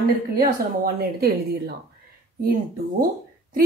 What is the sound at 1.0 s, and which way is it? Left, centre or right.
Speech, right.